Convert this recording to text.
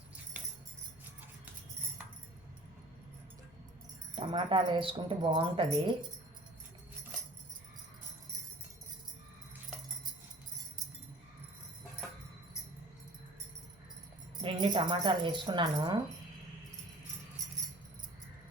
టమాటాలు వేసుకుంటే బాగుంటుంది. 2 టమాటాలు వేసుకున్నాను.